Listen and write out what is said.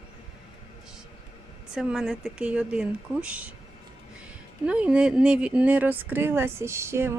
Це в мене такий один кущ. Ну і не розкрилася ще.